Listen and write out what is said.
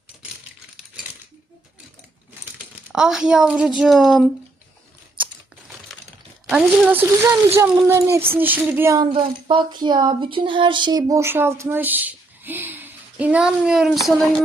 Ah yavrucuğum. Anneciğim, nasıl düzenleyeceğim bunların hepsini şimdi bir anda? Bak ya, bütün her şeyi boşaltmış. İnanmıyorum sana.